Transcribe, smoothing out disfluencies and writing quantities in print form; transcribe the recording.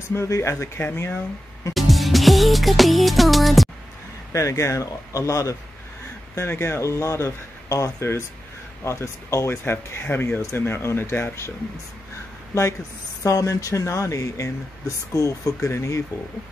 Movie as a cameo. He could be the one. Then again, a lot of authors always have cameos in their own adaptations. Like Salman Chainani in The School for Good and Evil.